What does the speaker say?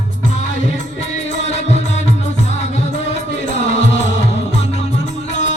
నా ఇంటి వరకు నన్ను సాగదోపిరా. మనుమన్ల.